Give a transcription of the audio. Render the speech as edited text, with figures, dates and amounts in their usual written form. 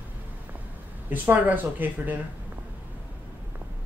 Is fried rice okay for dinner?